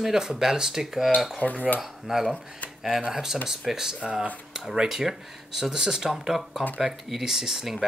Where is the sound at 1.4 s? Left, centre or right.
Left.